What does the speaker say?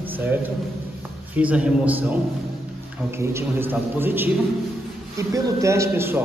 Certo? Fiz a remoção, ok? Tinha um resultado positivo. E pelo teste, pessoal,